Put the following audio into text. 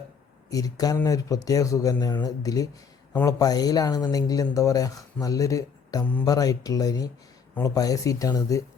ഇരിക്കാൻ തന്നെ ഒരു പ്രത്യേക സുഖം തന്നെയാണ് ഇതിൽ. നമ്മൾ പഴയിലാണെന്നുണ്ടെങ്കിൽ എന്താ പറയുക, നല്ലൊരു ടെമ്പറായിട്ടുള്ളതിന് നമ്മൾ പഴയ സീറ്റാണിത്.